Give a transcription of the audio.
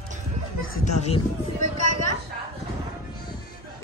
Você tá vendo? Foi cagar.